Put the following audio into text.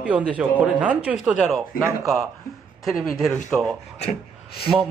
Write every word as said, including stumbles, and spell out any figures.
ピオンでしょう。これなんちゅう人じゃろ。なんかテレビ出る人。ま。